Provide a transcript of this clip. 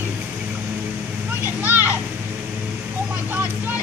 Look at left! Oh my god, start.